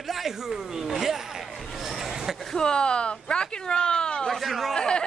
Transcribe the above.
Life! Yeah! Cool. Rock and roll. Rock and roll.